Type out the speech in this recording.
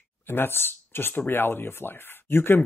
And that's just the reality of life. You can